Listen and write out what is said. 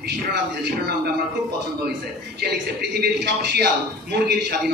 শিরোনাম দিয়েছে, শিরোনামটা আমার খুব পছন্দ হয়েছে। সে লিখছে, পৃথিবীর সব শিয়াল মুরগির স্বাধীনতা।